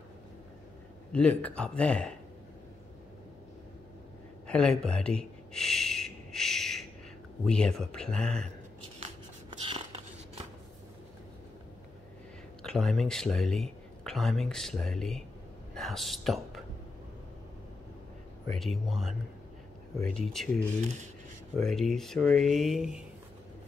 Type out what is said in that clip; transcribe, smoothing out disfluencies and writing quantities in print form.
Look up there. Hello, birdie. Shh, shh. We have a plan. Climbing slowly, climbing slowly. Now stop. Ready one, ready two, ready three.